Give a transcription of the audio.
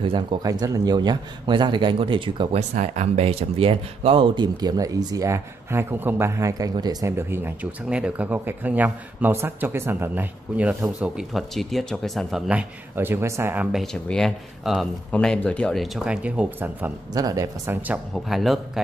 Thời gian của các anh rất là nhiều nhé. Ngoài ra thì các anh có thể truy cập website ambe.vn, gõ ô tìm kiếm là EZA 20032, các anh có thể xem được hình ảnh chụp sắc nét ở các góc cạnh khác nhau, màu sắc cho cái sản phẩm này cũng như là thông số kỹ thuật chi tiết cho cái sản phẩm này ở trên website ambe.vn. Hôm nay em giới thiệu đến cho các anh cái hộp sản phẩm rất là đẹp và sang trọng, hộp hai lớp. Các